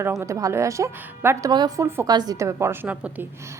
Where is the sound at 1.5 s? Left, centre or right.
Right.